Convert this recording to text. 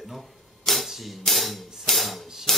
の1、2、3、4。